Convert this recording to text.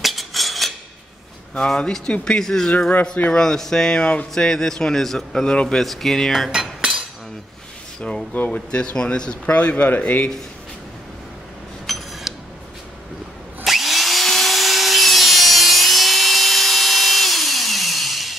These two pieces are roughly around the same. I would say this one is a little bit skinnier. So we'll go with this one. This is probably about an eighth.